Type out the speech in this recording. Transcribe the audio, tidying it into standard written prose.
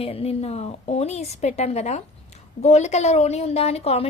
నిన్న ఓనీస్ పెట్టాను కదా, గోల్డ్ కలర్ ఓనీ ఉందా అని కామెంట్.